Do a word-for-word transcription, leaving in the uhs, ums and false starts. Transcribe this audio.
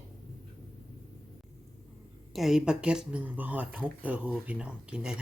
ไก่บาเก็ตหนึ่งบ่ฮอดหกเออโรพี่น้องกินได้.